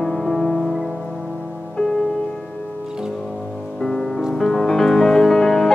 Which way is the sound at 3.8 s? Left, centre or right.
Centre.